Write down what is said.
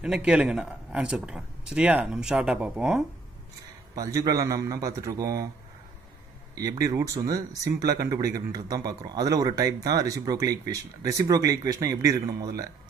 என்ன கேளுங்க, நான் ஆன்சர் பண்ணுறேன். சரியா? நம்ம ஷார்ட்டாக பார்ப்போம். இப்போ அல்ஜிப்ராவில் நம்ம என்ன பார்த்துட்ருக்கோம்? எப்படி ரூட்ஸ் வந்து சிம்பிளாக கண்டுபிடிக்கிறன்றது தான் பார்க்குறோம். அதில் ஒரு டைப் தான் reciprocal equation. Reciprocal ஈக்குவேஷனை எப்படி இருக்கணும் முதல்ல?